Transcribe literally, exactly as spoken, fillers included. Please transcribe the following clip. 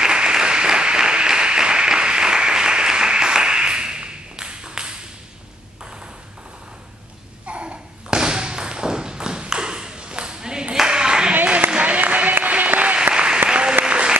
Allez, allez, allez, allez, allez, allez, allez.